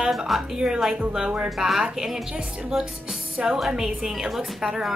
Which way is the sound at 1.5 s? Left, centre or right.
Centre.